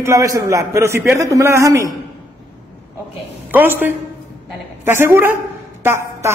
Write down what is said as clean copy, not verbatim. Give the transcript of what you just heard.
Clave del celular. Pero si pierdes, tú me la das a mí. Ok. Conste. Dale, pues. ¿Estás segura? ¿Estás